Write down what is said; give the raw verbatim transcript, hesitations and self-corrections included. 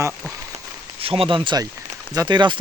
সমাধান চাই, যাতে এই রাস্তা।